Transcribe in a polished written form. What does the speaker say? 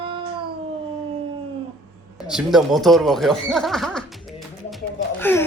Şimdi de motor bakıyorum. Bu motorda.